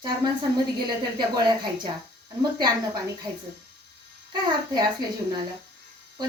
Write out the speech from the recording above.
चार माणसांमध्ये गेलं तर त्या गोळ्या खायच्या आणि मग ते अन्न पाणी खायचं. काय अर्थ आहे असल्या जीवनाला? पण.